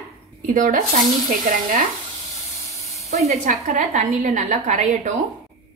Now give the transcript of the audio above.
இதோட தண்ணி சேர்க்குறேங்க. இப்போ இந்த சர்க்கரை தண்ணியில் நல்லா கரையட்டும்.